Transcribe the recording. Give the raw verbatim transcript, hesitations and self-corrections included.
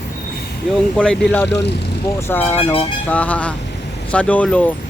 Yung kulay dilaw doon po sa ano, sa sa dulo.